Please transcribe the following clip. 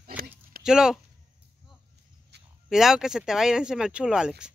Chulo. Cuidado que se te va a ir encima el chulo, Alex.